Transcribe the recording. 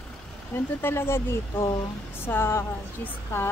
Ganito talaga dito sa Giska.